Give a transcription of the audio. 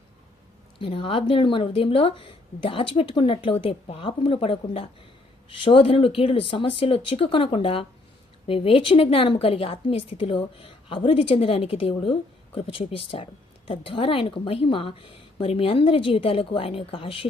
ఆయన ఆజ్ఞలను మన హృదయంలో దాచిపెట్టుకున్నట్లయితే పాపములు పడకుండా, శోధనలు, కీడులు, సమస్యలు చిక్కుకొనకుండా వివేచన జ్ఞానము కలిగి ఆత్మీయ స్థితిలో అభివృద్ధి చెందడానికి దేవుడు కృప చూపిస్తాడు. తద్వారా ఆయనకు మహిమ, మరి మీ అందరి జీవితాలకు ఆయన యొక్క ఆశీర్వాదం.